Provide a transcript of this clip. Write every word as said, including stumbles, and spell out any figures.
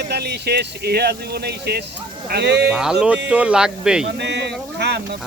তালি শেষ, ইহা জীবনেই শেষ। ভালো তো লাগবেই। মানে খান।